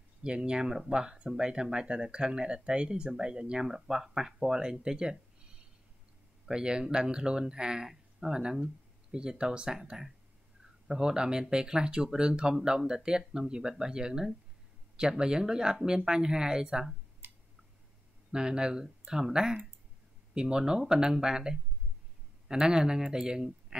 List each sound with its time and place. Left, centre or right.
0.2 s speech: centre
6.4 s speech: centre
18.3 s speech: centre